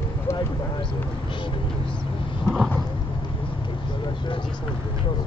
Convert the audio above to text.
Flag behind you.